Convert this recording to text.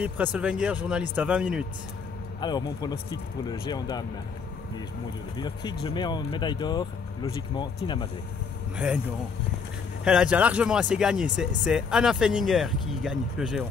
Philippe Presselwenger, journaliste à 20 minutes. Alors, mon pronostic pour le géant dame des mondiaux de Beaver Creek, je mets en médaille d'or, logiquement, Tina Maze. Mais non, elle a déjà largement assez gagné. C'est Anna Fenninger qui gagne le géant.